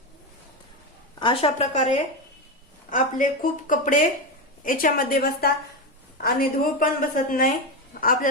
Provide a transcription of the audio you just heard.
अशा प्रकारे आपले खूप कपडे याच्यामध्ये बसतात आणि धूळ पण बसत नाही आपल्या.